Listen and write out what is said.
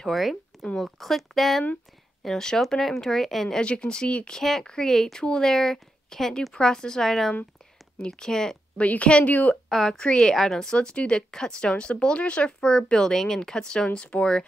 And we'll click them, and it'll show up in our inventory. And as you can see, you can't create tool there, can't do process item, you can't, but you can do create items. So let's do the cut stones. The boulders are for building and cut stones for